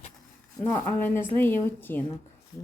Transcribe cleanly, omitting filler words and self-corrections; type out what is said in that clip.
Ну, але не злий є оттінок.